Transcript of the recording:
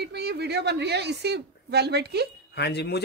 में ये वीडियो बन रही है इसी वेलवेट की। हाँ जी, मुझे।